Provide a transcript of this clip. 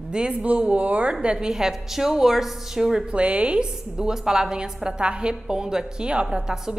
This blue word that we have two words to replace, duas palavrinhas para estar repondo aqui, ó, para estar.